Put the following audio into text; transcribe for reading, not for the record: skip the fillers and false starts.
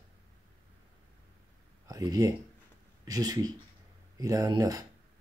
Allez, viens. Je suis. Il a un 9.